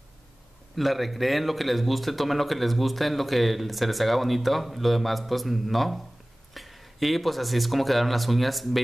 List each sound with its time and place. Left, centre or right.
0.7 s speech: centre